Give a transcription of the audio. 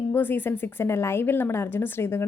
Big boss season 6-ന്റെ ലൈവിൽ നമ്മുടെ അർജുനും ശ്രീതും.